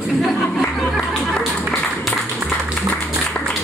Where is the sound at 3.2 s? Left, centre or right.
Left.